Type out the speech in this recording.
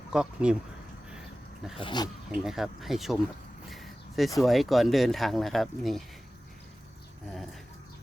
ก๊อกนิว นะครับนี่เห็นไหมครับ ให้ชม สวยๆก่อนเดินทางนะครับนี่